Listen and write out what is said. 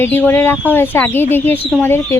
Ready করে রাখা হয়েছে, আগেই দেখিয়েছি তোমাদের।